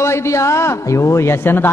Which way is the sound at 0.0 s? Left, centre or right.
Left.